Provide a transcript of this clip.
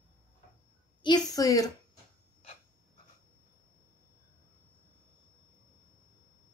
И сыр.